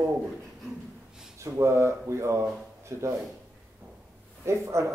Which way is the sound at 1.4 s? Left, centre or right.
Right.